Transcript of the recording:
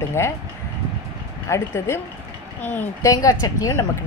அடுத்தது தேங்காய் சட்னியும் நமக்கு.